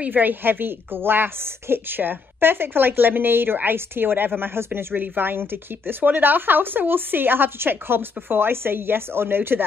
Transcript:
Very, very heavy glass pitcher. Perfect for like lemonade or iced tea or whatever. My husband is really vying to keep this one in our house, so we'll see. I'll have to check comps before I say yes or no to that.